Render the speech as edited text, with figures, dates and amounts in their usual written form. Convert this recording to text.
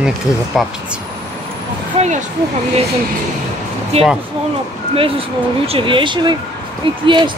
Nekaj za papicu. Kaj da skuham, ne znam. Tijesto smo ono, meso smo jučer riješili i tijesto.